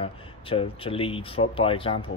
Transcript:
to lead by example.